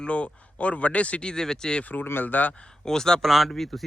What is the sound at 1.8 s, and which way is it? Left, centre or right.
Speech, left.